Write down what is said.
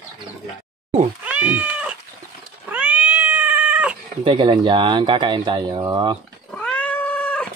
Hintay ka lang dyan, kakain tayo.